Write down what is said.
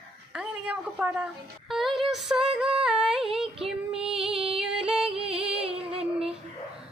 അങ്ങനെയൊക്കെ നമുക്ക് പാടാം. ഒരു സഹായിക്കും ഈ ഉലകിൽ എന്നെ.